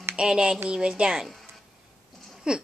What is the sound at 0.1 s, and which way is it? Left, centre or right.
A woman's voice, centre.